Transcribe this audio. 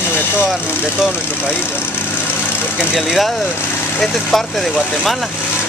De todo nuestro país, ¿verdad? Porque en realidad esta es parte de Guatemala.